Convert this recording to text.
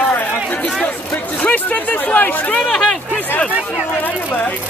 All right, I think he's got some pictures. Kristen, this way, straight ahead, Kristen. On your left.